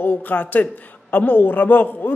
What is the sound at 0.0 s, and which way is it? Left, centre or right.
A man's voice, left.